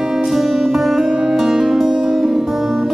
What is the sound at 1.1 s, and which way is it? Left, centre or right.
Music, centre.